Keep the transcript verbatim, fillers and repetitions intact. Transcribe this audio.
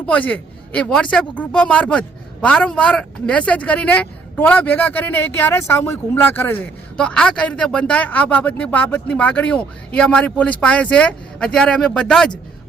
ગ્રુપો છે, એ વોટ્સએપ ગ્રુપો મારફત વારંવાર મેસેજ કરીને, ટોળા ભેગા કરીને એક યારે સામૂહિક હુમલા કરે છે. તો આ કઈ રીતે બંધ થાય? આ બાબતની બાબતની માગણીઓ એ અમારી પોલીસ પાસે છે. અત્યારે અમે બધા જ.